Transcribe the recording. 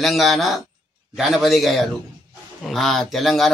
తెలంగాణ జానపద గేయాలు, తెలంగాణ.